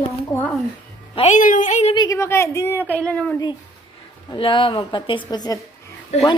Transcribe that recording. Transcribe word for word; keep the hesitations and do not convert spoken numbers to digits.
Ang kuhaon. Ay, nalungi, ay, labi, kay maka, di na kailan naman di. Wala, magpa-test po sa kuan.